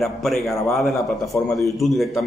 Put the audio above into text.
Pregrabada en la plataforma de YouTube directamente.